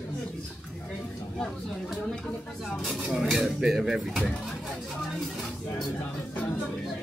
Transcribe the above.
Trying to get a bit of everything.